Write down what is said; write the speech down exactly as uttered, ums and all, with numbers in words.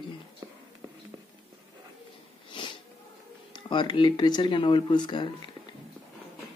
और लिटरेचर का नोबेल पुरस्कार।